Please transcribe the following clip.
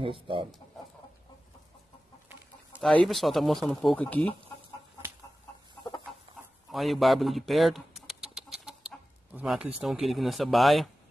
Resultado. Tá aí, pessoal, tá mostrando um pouco aqui. Olha aí o bárbaro de perto. Os matrizes estão aqui nessa baia.